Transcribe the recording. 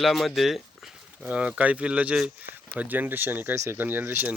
पिल्लामध्ये काही पिल्लं जे फर्स्ट जनरेशन आहे, काही सेकंड जनरेशन.